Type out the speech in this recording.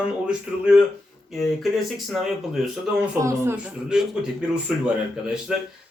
Oluşturuluyor. Klasik sınav yapılıyorsa da 10 sorudan 10 sorudan oluşturuluyor. Bu tip bir usul var arkadaşlar.